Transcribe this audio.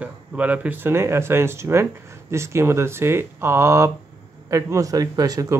दोबारा फिर सुने, ऐसा इंस्ट्रूमेंट जिसकी मदद से आप एटमॉस्फेरिक प्रेशर को।